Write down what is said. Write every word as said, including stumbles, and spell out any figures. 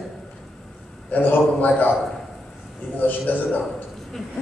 And the hope of my daughter, even though she doesn't know it.